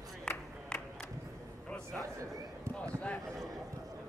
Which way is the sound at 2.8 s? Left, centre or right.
Centre.